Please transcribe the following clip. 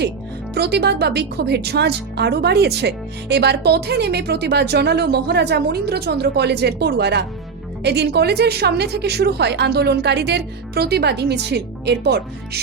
প্রতিবাদ বা বিক্ষোভের ঝাঁঝ আরও বাড়িয়েছে। এবার পথে নেমে প্রতিবাদ জানালো মহারাজা মনীন্দ্রচন্দ্র কলেজের পড়ুয়ারা। এদিন কলেজের সামনে থেকে শুরু হয় আন্দোলনকারীদের প্রতিবাদী মিছিল। এরপর।